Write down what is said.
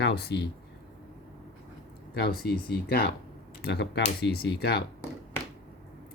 94 9449 นะครับ 9449